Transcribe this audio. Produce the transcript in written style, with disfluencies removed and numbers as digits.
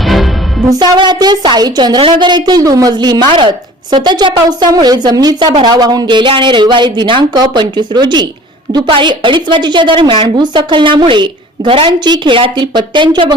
भुसावळातील साई चंद्रनगर येथील दुमजली इमारत सततच्या पावसामुळे जमिनीचा भराव वाहून गेल्याने रविवारी दिनांक 25 रोजी दुपारी 2:30 वाजेच्या दरम्यान भूस्खलनामुळे घरांची खेळातील पत्त्यांच्या.